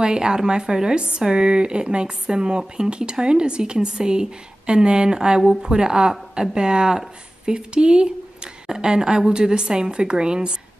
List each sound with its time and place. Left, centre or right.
0.0 s a woman's voice: right